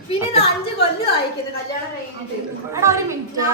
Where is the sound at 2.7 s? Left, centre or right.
Centre.